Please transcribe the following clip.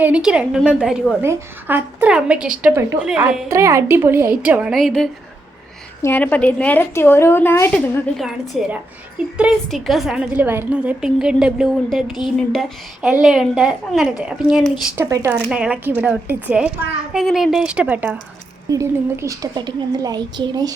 എനിക്ക് രണ്ടെണ്ണം തരുമോന്ന്. അത്ര അമ്മയ്ക്ക് ഇഷ്ടപ്പെട്ടു. അത്ര അടിപൊളി ഐറ്റമാണ് ഇത്. ഞാനിപ്പോൾ അത് നിരത്തി ഓരോന്നായിട്ട് നിങ്ങൾക്ക് കാണിച്ചു തരാം. ഇത്രയും സ്റ്റിക്കേഴ്സാണ് ഇതിൽ വരുന്നത്. പിങ്ക് ഉണ്ട്, ബ്ലൂ ഉണ്ട്, ഗ്രീൻ ഉണ്ട്, യെല്ലോ ഉണ്ട്, അങ്ങനത്തെ. അപ്പം ഞാൻ എനിക്ക് ഇഷ്ടപ്പെട്ട ഒരെണ്ണം ഇളക്കി ഇവിടെ ഒട്ടിച്ചേ. എങ്ങനെയുണ്ട്? ഇഷ്ടപ്പെട്ടോ? വീഡിയോ നിങ്ങൾക്ക് ഇഷ്ടപ്പെട്ടെങ്കിൽ ഒന്ന് ലൈക്ക് ചെയ്യണേ.